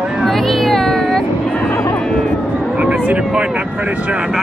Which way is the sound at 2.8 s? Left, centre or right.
Right.